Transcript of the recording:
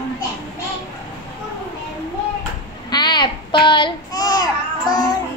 Apple.